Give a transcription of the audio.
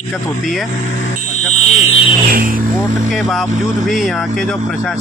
दिक्कत होती है, जबकि कोर्ट के बावजूद भी यहाँ के जो प्रशासन।